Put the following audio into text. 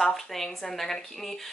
Soft things, and they're gonna keep me